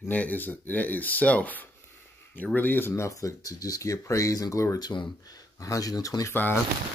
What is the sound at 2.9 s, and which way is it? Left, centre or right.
Speech, left.